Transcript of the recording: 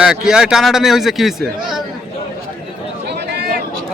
কি আর টানাটানি হয়েছে, কি হয়েছে?